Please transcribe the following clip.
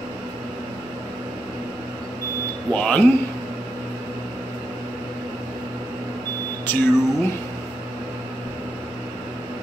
1, 2.